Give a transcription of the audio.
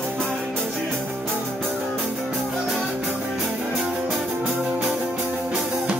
I ain't you.